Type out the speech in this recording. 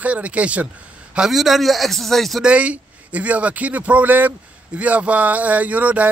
Education. Have you done your exercise today? If you have a kidney problem, if you have a